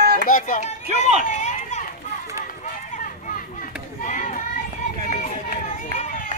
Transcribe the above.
Go back, sir. Q1.